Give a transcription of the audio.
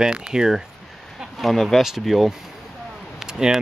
Vent here on the vestibule. And